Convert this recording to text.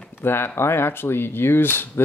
That I actually use